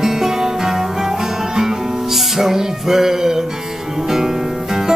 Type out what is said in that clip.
São versos.